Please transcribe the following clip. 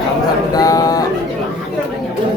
감사합니다.